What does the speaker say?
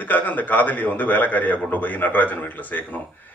எதுக்காக அந்த காதலியை வந்து வேலைக்காரியாக கொண்டு போய் நடராஜன் வீட்டில் சேர்க்கணும்?